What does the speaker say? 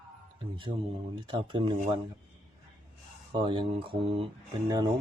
1 ชั่วโมงนี่ time frame 1 วันครับ ก็ยังคงเป็นแนวโน้ม